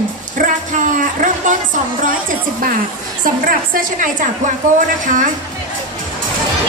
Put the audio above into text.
ราคาเริ่มต้น 270 บาทสำหรับเสื้อชั้นในจากวาโก้นะคะ